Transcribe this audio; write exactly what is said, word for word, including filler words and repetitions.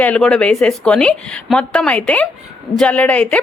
కూడా వేసేసుకొని మొత్తం అయితే జల్లెడ అయితే.